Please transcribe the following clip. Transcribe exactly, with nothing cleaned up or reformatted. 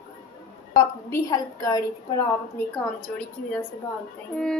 आप भी हेल्प कर रही थी, पर आप अपनी काम चोरी की वजह से भाग गई।